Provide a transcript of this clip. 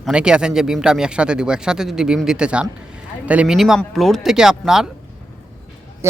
অনেকে আছেন যে বিমটা আমি একসাথে দিব, একসাথে যদি বিম দিতে চান তাহলে মিনিমাম ফ্লোর থেকে আপনার।